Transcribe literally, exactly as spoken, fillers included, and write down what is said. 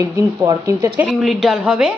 একদিন পর কিন্তু আজকে বিউলির ডাল হবে।